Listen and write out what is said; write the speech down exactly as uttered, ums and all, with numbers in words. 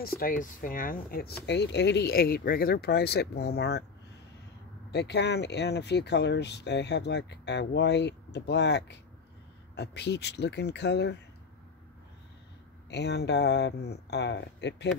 Wednesday's fan. It's eight eighty-eight, regular price at Walmart. They come in a few colors. They have like a white, the black, a peach looking color, and um, uh, it pivots.